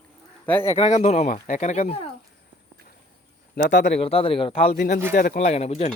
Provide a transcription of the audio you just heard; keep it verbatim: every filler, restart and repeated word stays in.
তাই এখানে এখান ধরো মা, এখানে এখান না, তাড়াতাড়ি করো, তাড়াতাড়ি করো। থাল তিন দিতে এতক্ষণ লাগে না, বুঝছেন?